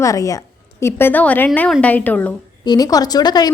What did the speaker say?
പറയുക. ഇപ്പം ഇത് ഒരെണ്ണേ ഉണ്ടായിട്ടുള്ളൂ. ഇനി കുറച്ചുകൂടെ കഴിയുമ്പോൾ.